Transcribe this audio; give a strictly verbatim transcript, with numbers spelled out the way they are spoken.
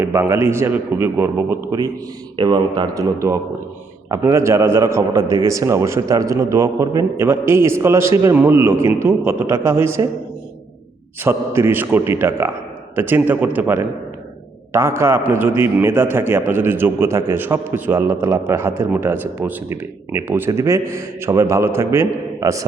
বাঙালি হিসাবে খুবই গর্ববোধ করি এবং তার জন্য দোয়া করি। আপনারা যারা যারা খবরটা দেখেছেন, অবশ্যই তার জন্য দোয়া করবেন। এবং এই স্কলারশিপের মূল্য কিন্তু কত টাকা হয়েছে? ছত্রিশ কোটি টাকা। তা চিন্তা করতে পারেন, টাকা আপনি যদি মেধা থাকে, আপনার যদি যোগ্য থাকে, সব কিছু আল্লাহ তালা আপনার হাতের মুঠে আছে, পৌঁছে দিবে, নিয়ে পৌঁছে দিবে। সবাই ভালো থাকবেন। আসসালাম।